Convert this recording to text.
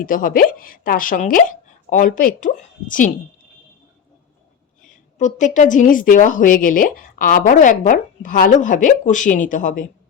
দিতে হবে, তার সঙ্গে অল্প একটু চিনি। প্রত্যেকটা জিনিস দেওয়া হয়ে গেলে আবারও একবার ভালোভাবে কষিয়ে নিতে হবে।